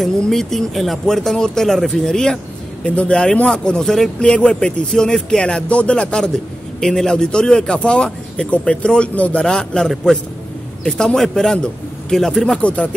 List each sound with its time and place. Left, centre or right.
0.3 s speech: centre
12.6 s speech: left